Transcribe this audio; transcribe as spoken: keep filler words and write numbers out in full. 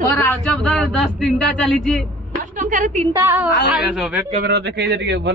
ମୋର ଆଳୁଚପ ଦର ଦଶ ତିନିଟା ଚାଲିଛି। ଦଶ ଟଙ୍କାରେ ତିନିଟା। ବ୍ୟାକ୍ କ୍ୟାମେରା ଦେଖେଇ ଦେ ଟିକେ।